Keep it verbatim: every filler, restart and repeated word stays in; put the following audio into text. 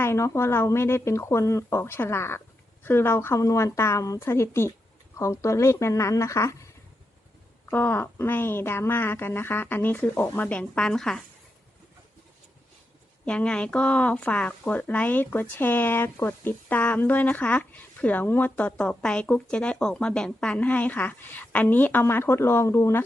เนาะเพราะเราไม่ได้เป็นคนออกฉลาก คือเราคำนวณตามสถิติของตัวเลขนั้นๆนะคะ ก็ไม่ดราม่ากันนะคะ อันนี้คือออกมาแบ่งปันค่ะ ยังไงก็ฝากกดไลค์ กดแชร์ กดติดตามด้วยนะคะ เผื่องวดต่อๆไปกุ๊กจะได้ออกมาแบ่งปันให้ค่ะ อันนี้เอามาทดลองดูนะ